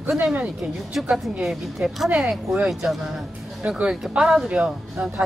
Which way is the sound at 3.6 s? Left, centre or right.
Right.